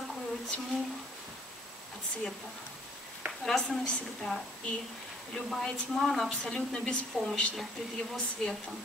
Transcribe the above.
Всякую тьму от света раз и навсегда. И любая тьма, она абсолютно беспомощна пред его светом.